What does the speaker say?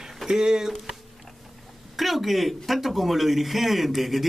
Creo que tanto como los dirigentes que